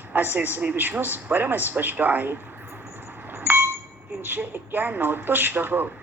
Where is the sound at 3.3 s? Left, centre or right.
Right.